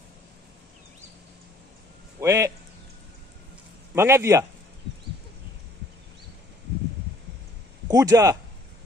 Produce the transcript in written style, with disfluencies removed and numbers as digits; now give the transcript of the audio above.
We Mang'ethia. Kuja.